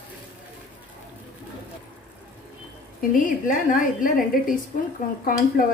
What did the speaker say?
இனி இதில் நான் 2 டீஸ்பூன் கார்ன்ஃப்ளவர்.